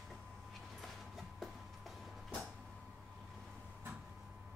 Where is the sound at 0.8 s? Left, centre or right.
Centre.